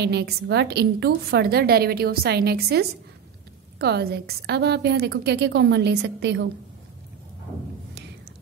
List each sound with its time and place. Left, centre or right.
0.0 s a woman's voice: right